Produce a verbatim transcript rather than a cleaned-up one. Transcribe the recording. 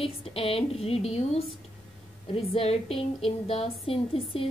Fixed and reduced, resulting in the synthesis.